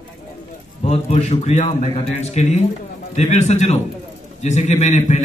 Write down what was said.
बहुत बहुत शुक्रिया मेगा डांस के लिए। देवी सज्जनों, जैसे कि मैंने पहले।